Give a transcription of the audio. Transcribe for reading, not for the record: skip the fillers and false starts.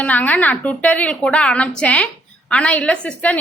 நான் டுட்டோரியல் கூட அனுப்பிச்சேன். ஆனால் இல்லை சிஸ்டர்.